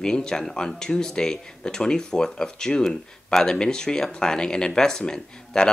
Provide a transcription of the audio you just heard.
Vientiane on Tuesday, the 24th of June, by the Ministry of Planning and Investment that